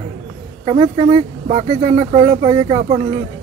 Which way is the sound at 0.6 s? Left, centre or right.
Right.